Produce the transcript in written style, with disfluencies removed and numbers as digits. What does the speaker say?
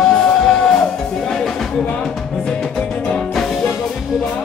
Kigambo kikuba, muziki gunyuma, ebigambo bikuba.